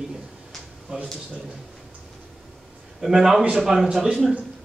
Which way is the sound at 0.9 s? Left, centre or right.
Centre.